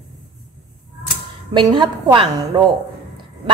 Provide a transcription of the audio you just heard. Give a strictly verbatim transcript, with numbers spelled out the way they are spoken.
Mình hấp khoảng độ.